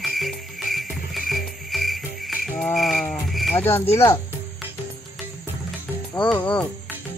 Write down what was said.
ආ මචං දිලා. ඔව් ඔව්.